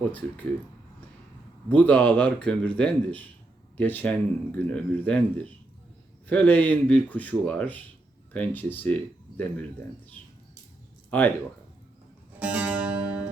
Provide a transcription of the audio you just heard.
O türkü. Bu dağlar kömürdendir, geçen gün ömürdendir. Feleğin bir kuşu var, pençesi demirdendir. Haydi bakalım.